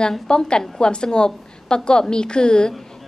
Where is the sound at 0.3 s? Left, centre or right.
Left.